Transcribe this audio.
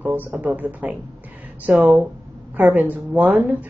Above the plane. So carbons 1